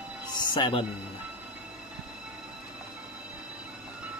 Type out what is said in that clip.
7.